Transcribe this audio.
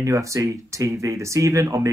NUFC TV this evening, or